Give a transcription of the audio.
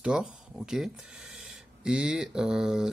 Store, ok. Et